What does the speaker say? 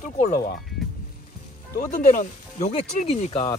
뚫고 올라와. 또 어떤 데는 요게 질기니까.